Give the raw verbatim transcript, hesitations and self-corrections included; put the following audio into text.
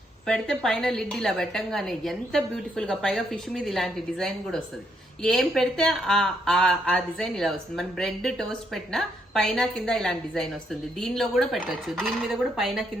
పెడితే పైన లిడ్ ఇలా పెట్టంగానే ఎంత బ్యూటిఫుల్ గా, పైగా ఫిష్ మీద ఇలాంటి డిజైన్ కూడా వస్తుంది. ఏం పెడితే ఆ ఆ- ఆ డిజైన్ ఇలా వస్తుంది. మనం బ్రెడ్ టోస్ట్ పెట్టినా పైన కింద ఇలాంటి డిజైన్ వస్తుంది. దీనిలో కూడా పెట్టొచ్చు, దీని మీద కూడా పైన కింద.